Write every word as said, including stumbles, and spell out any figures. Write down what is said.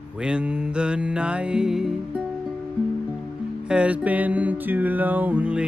When the night has been too lonely.